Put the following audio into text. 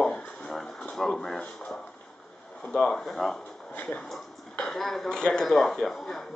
Ja, wel meer. Vandaag, hè? Ja. Gekke dag, ja.